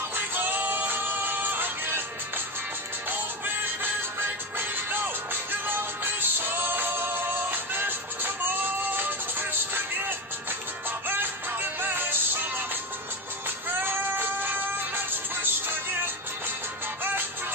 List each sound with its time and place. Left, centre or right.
0.1 s music: right
13.7 s music: right